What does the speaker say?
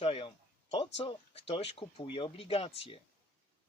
Pytają, po co ktoś kupuje obligacje?